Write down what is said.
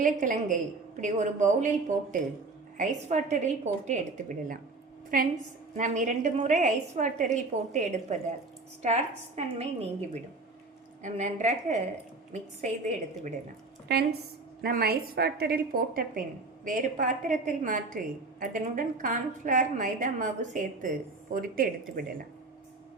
உருளைக்கிழங்கை இப்படி ஒரு பவுலில் போட்டு ஐஸ் வாட்டரில் போட்டு எடுத்து விடலாம். ஃப்ரெண்ட்ஸ், நாம் 2 முறை ஐஸ் வாட்டரில் போட்டு எடுப்பதால் ஸ்டார்ச் தன்மை நீங்கிவிடும். நாம் நன்றாக மிக்ஸ் செய்து எடுத்து விடலாம். ஃப்ரெண்ட்ஸ், நாம் ஐஸ் வாட்டரில் போட்ட பின் வேறு பாத்திரத்தில் மாற்றி அதனுடன் கார்ன்ஃப்ளவர், மைதா மாவு சேர்த்து பொரித்து எடுத்து விடலாம்.